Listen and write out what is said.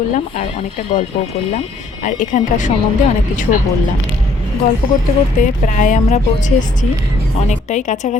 করলাম আর অনেকটা গল্পও করলাম, আর এখানকার সম্বন্ধে অনেক কিছুও বললাম। গল্প করতে করতে প্রায় আমরা পৌঁছে এসেছি অনেকটাই কাছাকাছি।